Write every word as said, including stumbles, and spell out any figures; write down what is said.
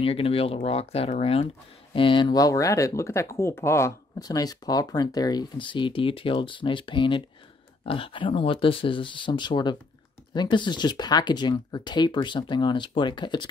You're gonna be able to rock that around. And while we're at it, look at that cool paw. That's a nice paw print there. You can see detailed, it's nice painted. Uh, I don't know what this is. This is some sort of, I think this is just packaging or tape or something on his foot. It, it's